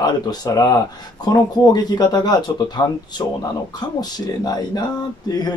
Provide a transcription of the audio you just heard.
あるとしたら、この攻撃型がちょっと単調なのかもしれないなっていうふう